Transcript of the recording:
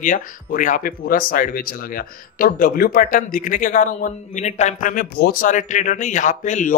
गया और यहाँ पे पूरा साइडवे चला गया। तो W pattern दिखने के कारण 1 minute time frame में बहुत सारे ट्रेडर ने यहाँ पे।